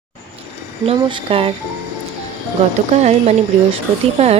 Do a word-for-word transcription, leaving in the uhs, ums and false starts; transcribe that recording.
নমস্কার। গতকাল মানে বৃহস্পতিবার।